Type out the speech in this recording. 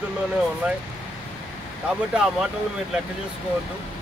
ఉన్నాయి. కాబట్టి ఆ మాటలు మీరు లెక్క చేసుకోవద్దు.